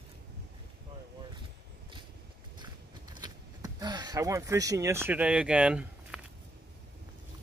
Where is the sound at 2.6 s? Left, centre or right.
Centre.